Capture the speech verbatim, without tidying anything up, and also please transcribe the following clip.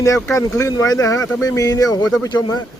แนวกั้นคลื่นไว้นะฮะถ้าไม่มีเนี่ยโอ้โหท่านผู้ชมฮะ